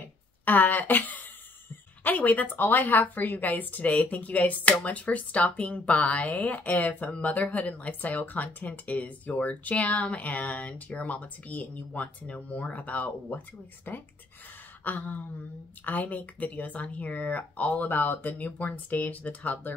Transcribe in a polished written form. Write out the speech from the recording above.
Anyway, that's all I have for you guys today. Thank you guys so much for stopping by. If motherhood and lifestyle content is your jam and you're a mama to be and you want to know more about what to expect, I make videos on here all about the newborn stage, the toddler